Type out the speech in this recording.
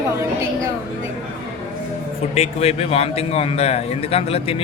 వామిటింగ్గా ఉంది. ఫుడ్ ఎక్కువైపోయి వామిటింగ్గా ఉందా? ఎందుకు అంతలా తిని?